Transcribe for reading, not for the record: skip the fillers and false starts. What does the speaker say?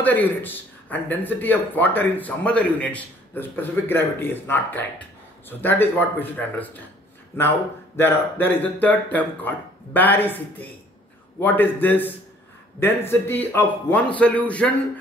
Other units and density of water in some other units, the specific gravity is not correct. So that is what we should understand. Now there is a third term called baricity. What is this? Density of one solution